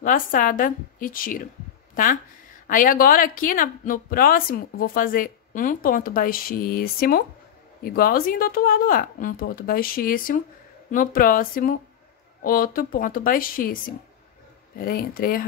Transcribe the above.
Laçada e tiro, tá? Aí, agora, aqui no próximo, vou fazer um ponto baixíssimo, igualzinho do outro lado lá, um ponto baixíssimo. No próximo, outro ponto baixíssimo. Peraí, entrei errado.